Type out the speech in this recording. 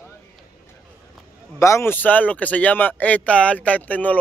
Van a usar lo que se llama esta alta tecnología.